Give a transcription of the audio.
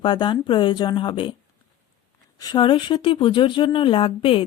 উপাদান প্রয়োজন হবে। সরস্বতী পুজোর জন্য লাগবে।